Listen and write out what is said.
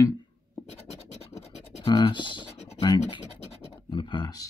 Purse, bank, and a purse.